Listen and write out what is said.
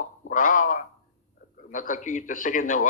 Право на какие-то соревнования.